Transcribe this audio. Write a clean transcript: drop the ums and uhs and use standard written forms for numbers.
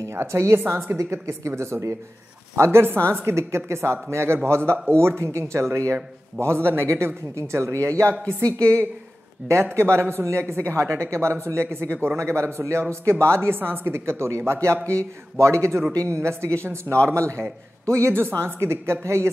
है। अच्छा, ये सांस की दिक्कत किसकी वजह से हो रही है? अगर सांस की दिक्कत के साथ में अगर बहुत ज़्यादा ओवर थिंकिंग चल रही है, बहुत ज़्यादा नेगेटिव थिंकिंग चल रही है, या किसी के डेथ के बारे में सुन लिया, किसी के हार्ट अटैक के बारे में सुन लिया, किसी के कोरोना के बारे में सुन लिया और उसके बाद ये सांस की दिक्कत हो रही है, बाकी आपकी बॉडी के जो routine investigations normal है, तो ये जो सांस की दिक्कत है ये।